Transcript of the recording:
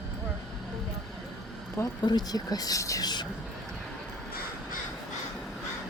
Папороть якась чи що.